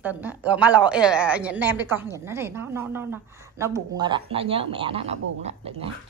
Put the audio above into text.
Tình đó. Rồi má lo nhìn em đi con, nhìn nó đi, nó buồn rồi đó, nó nhớ mẹ nó buồn đó, đừng á.